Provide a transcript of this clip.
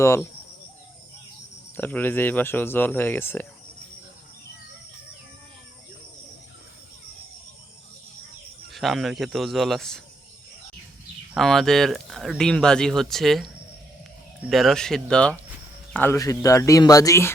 জল, তারপরে যে এই পাশেও জল হয়ে গেছে। সামনের ক্ষেতেও জল আছে। আমাদের ডিম ভাজি হচ্ছে, ঢেঁড়স সিদ্ধ, আলু সিদ্ধ আর ডিম ভাজি।